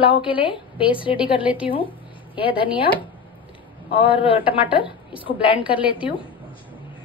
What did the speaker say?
पुलाव के लिए paste ready कर लेती हूँ। यह धनिया और टमाटर, इसको ब्लेंड कर लेती हूँ।